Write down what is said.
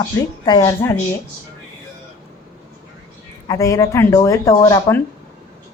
आपली तयार झाली आहे. आता याला थंड होईल तोवर आपण.